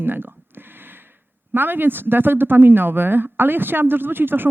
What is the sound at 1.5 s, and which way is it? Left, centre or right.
Speech, right.